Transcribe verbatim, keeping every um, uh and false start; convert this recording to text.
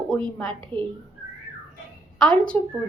ওই মাঠেই। আর্য।